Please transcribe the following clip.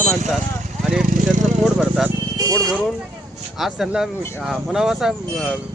मांडतात आणि त्यांचं पोट भरतात. पोट भरून आज त्यांना म्हणावा असा.